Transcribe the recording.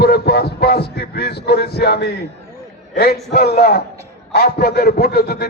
পাঁচটি ব্রিজ করেছি আমি। ইনশাল্লাহ আপনাদের ভোটে যদি।